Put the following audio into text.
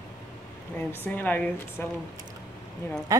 It seems like it's so, you know. I